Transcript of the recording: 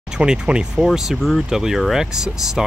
2024 Subaru WRX stock.